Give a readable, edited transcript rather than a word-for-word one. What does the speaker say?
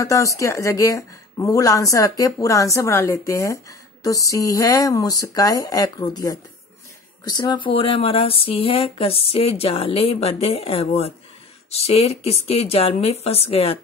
होता है उसके जगह मूल आंसर रख के पूरा आंसर बना लेते हैं। तो सिंह मुस्काए अक्रोधियत। क्वेश्चन नंबर 4 है हमारा, सिंह कस्य जाले बदे अभवत। शेर किसके जाल में फंस गया?